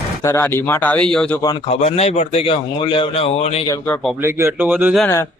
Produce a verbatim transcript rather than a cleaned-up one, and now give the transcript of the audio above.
Sir, આ ડીમાર્ટ આવી ગયો છું, પણ ખબર નહીં પડતી કે હું લેવ ને હું નહીં, કેમ કે પબ્લિક બી એટલું બધું છે ને.